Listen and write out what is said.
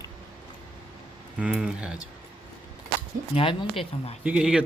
해야죠. 얇은 게 더 맛있어. 이게.